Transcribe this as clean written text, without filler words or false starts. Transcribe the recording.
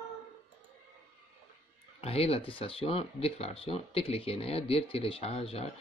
هي l'attestation déclaration، تكليكي هنايا دير télécharger.